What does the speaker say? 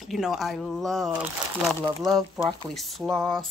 You know, I love, love, love, love broccoli slaw.